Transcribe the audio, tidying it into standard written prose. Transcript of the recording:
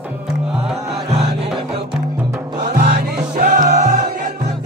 وراني الحب وراني الشوق.